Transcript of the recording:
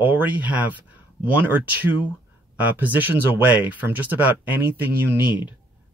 Already have one or two positions away from just about anything you need.